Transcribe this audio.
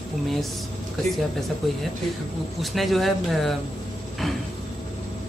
उमेश कश्यप ऐसा कोई है, उसने जो है।